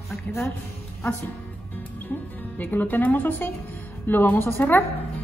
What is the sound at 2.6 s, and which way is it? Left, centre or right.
A woman's voice, left.